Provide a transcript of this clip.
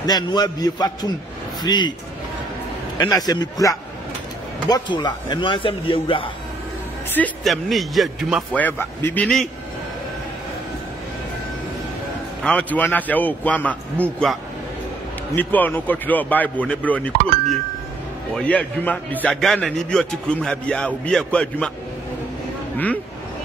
Na ɛno abie fa tom free. Ɛna sɛ mekura bottle a, ɛno ansɛ mede awura ha. System ne yɛ adwuma forever. Bibini. Ahote wɔn na sɛ ɔrekɔ ama book a nipa ɔno kɔtwerɛ Bible ne berɛ ɔne kurom nie. Ɔyɛ adwuma bisa Ghana ni bi ɔte kurom ha biara obi ɛkɔ adwuma.